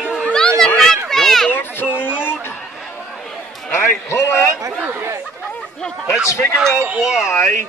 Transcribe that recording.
All right, no more food. All right, hold on. Let's figure out why.